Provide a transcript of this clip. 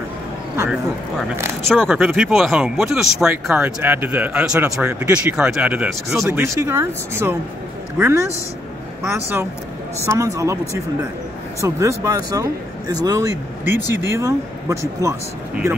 Very cool. All right, man. So real quick, for the people at home, what do the Sprite cards add to this? Sorry, not Sprite, the Gishki cards add to this? So the Gishki cards, so Grimness by itself summons a level 2 from deck. So this by itself is literally Deep Sea Diva, but you plus. You get a